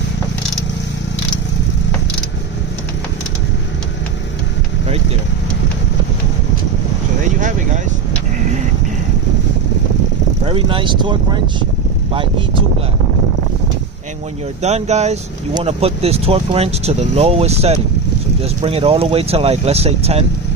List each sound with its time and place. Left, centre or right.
7.2 s vehicle: right
10.4 s a sound: right
12.1 s speech: right
14.6 s speech: right